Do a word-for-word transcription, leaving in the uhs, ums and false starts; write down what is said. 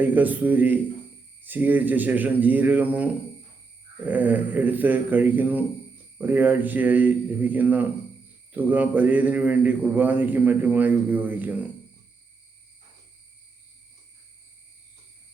കൈകസ്തൂരി സ്വീകരിച്ച ശേഷം ജീരകമോ എടുത്ത് കഴിക്കുന്നു. ഒരാഴ്ചയായി ലഭിക്കുന്ന തുക പരേതനു വേണ്ടി കുർബാനയ്ക്കും മറ്റുമായി ഉപയോഗിക്കുന്നു.